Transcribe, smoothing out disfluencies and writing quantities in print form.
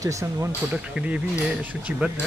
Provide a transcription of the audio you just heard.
Station 1 product के लिए भी ये सूचीबद्ध है।